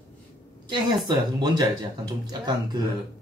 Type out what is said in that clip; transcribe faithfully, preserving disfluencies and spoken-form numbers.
깽했어. 약간 뭔지 알지? 약간 좀 약간 그.